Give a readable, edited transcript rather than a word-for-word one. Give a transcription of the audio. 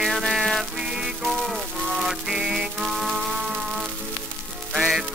As we go marching on. They